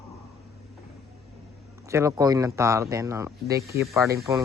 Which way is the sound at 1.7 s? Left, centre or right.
Centre.